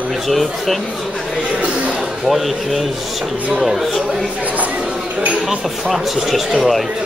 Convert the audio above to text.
Reserve things. Voyageurs Euros. Half of France has just arrived.